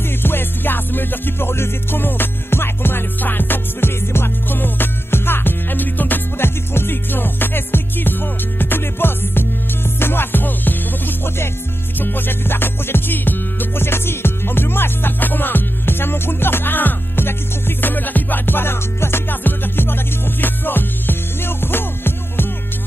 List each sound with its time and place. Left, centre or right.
0.2 s music: left